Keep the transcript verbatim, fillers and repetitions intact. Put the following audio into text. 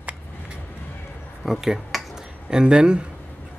Okay, and then.